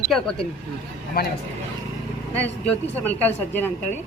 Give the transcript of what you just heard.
ಕೇಳ್ಕೊತೀನಿ. ಅಮ್ಮ, ನಿಮ್ಮ ಹೆಸರು? ನಾನು ಜ್ಯೋತಿ ಮಲ್ಕಾಲ್ ಸಜ್ಜನ ಅಂತೇಳಿ.